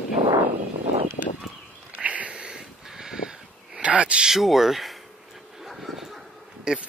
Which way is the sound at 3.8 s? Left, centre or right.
Right.